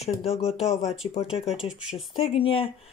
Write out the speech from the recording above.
Dogotować i poczekać, aż przystygnie.